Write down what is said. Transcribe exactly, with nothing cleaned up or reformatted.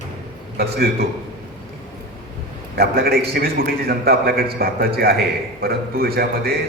लक्ष देतो. आपल्याकडे एकशे वीस कोटीची जनता आपल्याकडची भारताची आहे, परंतु याच्यामध्ये.